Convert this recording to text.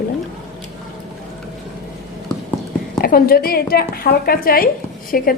এখন যদি এটা হালকা চাই সেক্ষেত্রে।